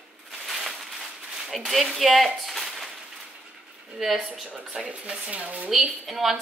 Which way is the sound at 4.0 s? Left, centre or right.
Centre.